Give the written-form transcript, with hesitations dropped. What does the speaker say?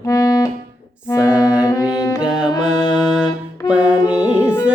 స రి గ మ ప ని స.